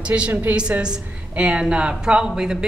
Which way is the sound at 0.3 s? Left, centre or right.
Right.